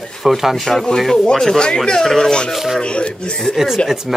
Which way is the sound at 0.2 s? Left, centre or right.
Centre.